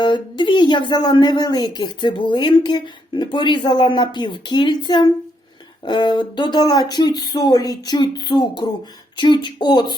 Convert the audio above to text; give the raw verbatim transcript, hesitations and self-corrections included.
Дві я взяла невеликих цибулинки, порізала на півкільця, додала чуть солі, чуть цукру, чуть оцту.